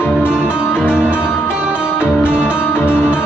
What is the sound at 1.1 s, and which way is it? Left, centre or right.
Music, left.